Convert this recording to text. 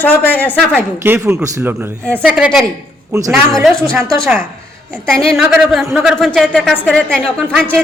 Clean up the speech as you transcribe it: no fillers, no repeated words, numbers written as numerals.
সব সাফাইব। কে ফোন করছিল আপনারে? সেক্রেটারি। নাম কোন secretary? হলো সুশান্ত শাহ। তাই নগর পঞ্চায়েতে কাজ করে, তাই এখন পঞ্চায়েত।